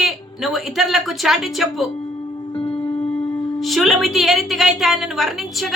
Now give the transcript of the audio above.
నువ్వు ఇతరులకు చాటి చెప్పు. షూలమితి ఏ రీతిగా అయితే ఆయనను వర్ణించగా.